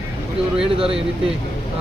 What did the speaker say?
ಇವರು ಹೇಳಿದ್ದಾರೆ ಈ ರೀತಿ.